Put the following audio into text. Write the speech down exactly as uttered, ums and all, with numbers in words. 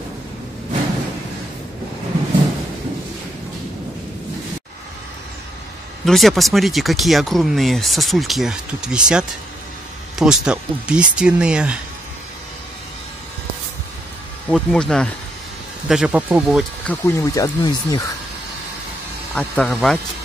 Друзья, посмотрите, какие огромные сосульки тут висят. Просто убийственные. Вот можно даже попробовать какую-нибудь одну из них оторвать.